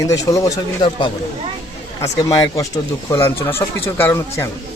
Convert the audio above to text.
কিন্তু এই 16 বছর কিন্তু আর পাবো না। আজকে মায়ের কষ্ট, দুঃখ, লাঞ্ছনা সব কিছুর কারণ হচ্ছে আমি।